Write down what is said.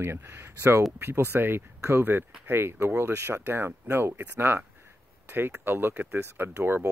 So people say, COVID, hey, the world is shut down. No, it's not. Take a look at this adorable